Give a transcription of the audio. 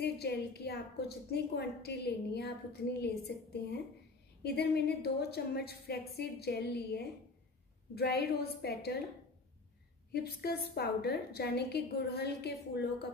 Jail की आपको जितनी क्वांटिटी लेनी है आप उतनी ले सकते हैं। इधर मैंने 2 चम्मच फ्लैक्ससीड जेल ली है, dry rose petal, hibiscus powder यानी कि गुड़हल के फूलों का।